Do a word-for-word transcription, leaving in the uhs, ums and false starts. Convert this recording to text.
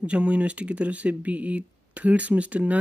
Jammu university की तरफ से B E third semester.